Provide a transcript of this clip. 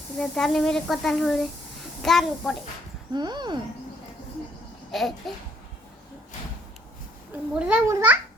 জানি মেরে কথা হলে গান করে। মুর্দা মুর্দা।